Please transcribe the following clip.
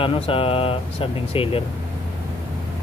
Ano, sa sanding sealer.